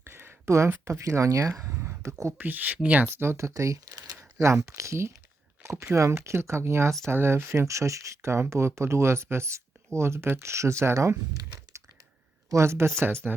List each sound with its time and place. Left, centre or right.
0.0 s a sound: right
0.9 s speech: right
1.8 s a sound: right
2.4 s speech: right
3.2 s speech: right
4.2 s speech: right
13.2 s speech: right